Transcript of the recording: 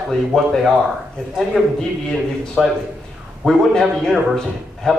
What they are. If any of them deviated even slightly, we wouldn't have a universe.